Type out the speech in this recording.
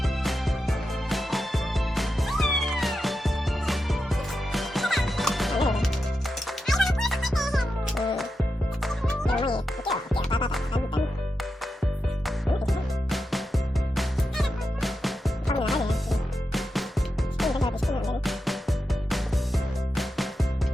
안 내려오네. 엉망이 볼게요. 빠바바밤. 빠르게 나가야 돼. 10분이 된다. 10분은 안 되네.